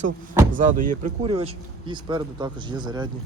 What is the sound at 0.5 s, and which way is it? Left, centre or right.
Speech, right.